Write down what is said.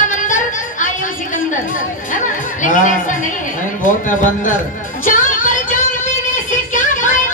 अंदर I am Sikandar, है ना? लेकिन ऐसा नहीं है। बहुत है बंदर। जाम पर जाम पीने से क्या फायदा?